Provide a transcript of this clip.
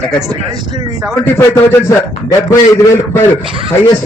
75,000 sir, 75,000 రూపాయలు highest.